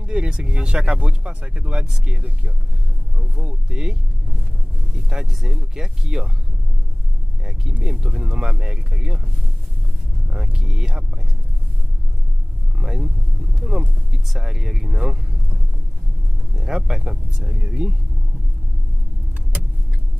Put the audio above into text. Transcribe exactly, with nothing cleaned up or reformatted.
Endereço aqui que a gente acabou de passar, que é do lado esquerdo aqui, ó. Eu voltei e tá dizendo que é aqui, ó. É aqui mesmo, tô vendo o nome América ali, ó. Aqui, rapaz. Mas não, não tem uma pizzaria ali, não. Será, rapaz, tem uma pizzaria ali?